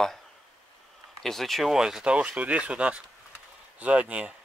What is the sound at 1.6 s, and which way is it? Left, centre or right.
Speech, centre.